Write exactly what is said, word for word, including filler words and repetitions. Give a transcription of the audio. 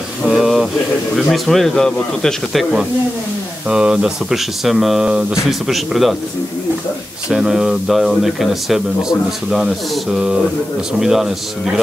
Uh, mi smo vedeli, da bo to težka tekma, uh, da so prišli sem, uh, da se niso prišli predat. Vseeno dajo nekaj na sebe, mislim, da so danes, uh, da smo mi danes odigrali.